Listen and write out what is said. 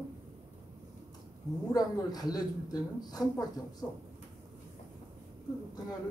우울한 걸 달래줄 때는 산밖에 없어. 그래서 그날을.